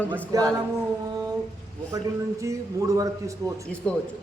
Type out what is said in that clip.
మధ్యాహ్నము 1 నుంచి 3 వరకు తీసుకోవచ్చు. తీసుకోవచ్చు.